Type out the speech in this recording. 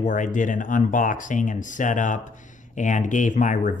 Where I did an unboxing and setup and gave my review.